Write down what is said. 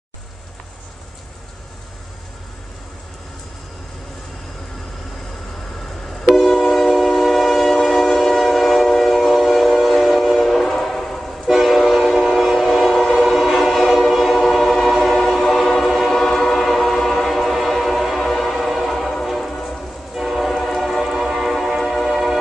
(no speech)